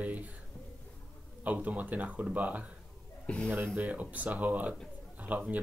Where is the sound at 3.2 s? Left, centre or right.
Centre.